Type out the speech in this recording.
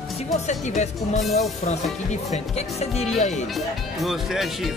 Se você tivesse com o Manuel França aqui de frente, o que é que você diria a ele? Você é chifrudo.